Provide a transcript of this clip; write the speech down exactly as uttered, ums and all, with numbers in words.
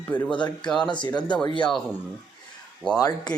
பெறுவதற்கான சிறந்த வழியாகும். வாழ்க்கை.